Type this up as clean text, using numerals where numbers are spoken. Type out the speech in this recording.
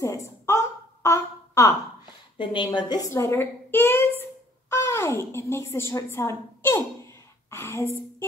Says ah, ah, ah. The name of this letter is I. It makes the short sound I, as